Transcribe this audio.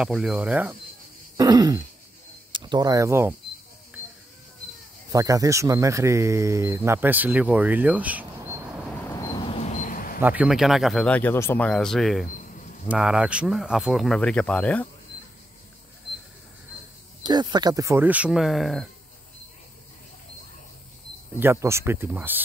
Πολύ ωραία. Τώρα εδώ θα καθίσουμε μέχρι να πέσει λίγο ο ήλιος. Να πιούμε και ένα καφεδάκι εδώ στο μαγαζί να αράξουμε, αφού έχουμε βρει και παρέα. Και θα κατηφορήσουμε για το σπίτι μας.